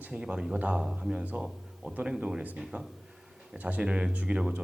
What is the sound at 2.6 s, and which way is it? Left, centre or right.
Speech, centre.